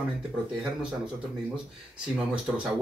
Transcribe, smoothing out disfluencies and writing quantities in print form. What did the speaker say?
Protegernos a nosotros mismos, sino a nuestros abuelos.